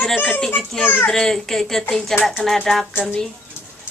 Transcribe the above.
ᱜᱤᱫᱽᱨᱟᱹ ᱠᱟᱹᱴᱤᱡ ᱜᱮᱛᱤᱧᱟ, ᱜᱤᱫᱽᱨᱟᱹ ᱤᱠᱟᱹ ᱤᱠᱟᱹ ᱛᱤᱧ ᱪᱟᱞᱟᱜ ᱠᱟᱱᱟ ᱰᱟᱵ ᱠᱟᱹᱢᱤ᱾